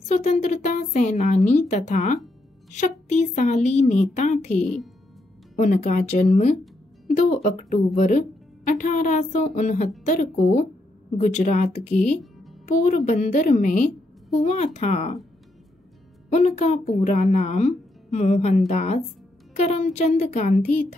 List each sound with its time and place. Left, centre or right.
0.1 s a woman's voice: left
4.6 s speech: centre
5.6 s a woman's voice: left
16.3 s speech: left